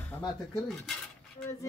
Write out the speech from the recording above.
همه تکری.